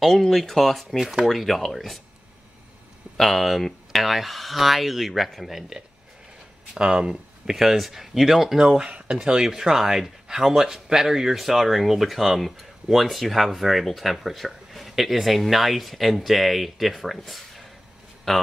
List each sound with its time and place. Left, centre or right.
0.3 s speech: centre
0.9 s speech: centre
1.2 s speech: centre
3.2 s speech: centre
6.8 s speech: right
7.5 s speech: centre
8.5 s speech: centre
8.9 s speech: right
9.2 s speech: centre
18.3 s speech: centre